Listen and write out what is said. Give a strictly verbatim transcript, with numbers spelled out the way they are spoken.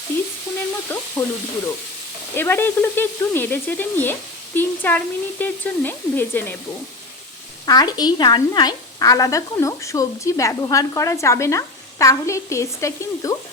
স্পুনের মতো হলুদ গুঁড়ো। এবারে এগুলোকে একটু নেড়ে চেড়ে নিয়ে তিন চার মিনিটের জন্যে ভেজে নেব। আর এই রান্নায় আলাদা কোনো সবজি ব্যবহার করা যাবে না, তাহলে টেস্টটা কিন্তু।